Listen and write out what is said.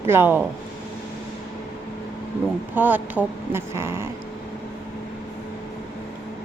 หล่อ หลวงพ่อทบนะคะ